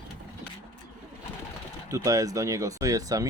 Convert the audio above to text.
Tutaj jest do niego, to jest samica.